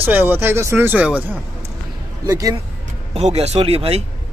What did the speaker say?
सोया हुआ था, इधर सुनील सोया हुआ था, लेकिन हो गया, सो लिए भाई।